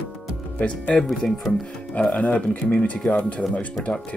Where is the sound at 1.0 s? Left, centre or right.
Centre.